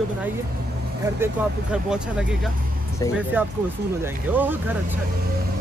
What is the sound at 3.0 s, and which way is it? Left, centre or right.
Speech, centre.